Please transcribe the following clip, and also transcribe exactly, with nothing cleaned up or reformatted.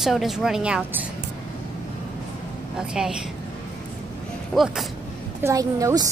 Soda's running out. Okay. Look, there's like no.